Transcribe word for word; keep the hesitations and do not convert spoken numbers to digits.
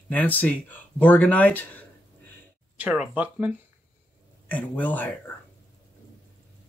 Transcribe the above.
Nancy Borgenicht, Tara Buckman, and Will Hare.